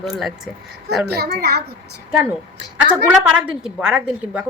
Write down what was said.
লাগছে, দারুণ লাগছে। সত্যি আমার রাগ হচ্ছে। কেন? আচ্ছা, গোলাপ আর একদিন কিনবো, আর একদিন কিনবো। এখন।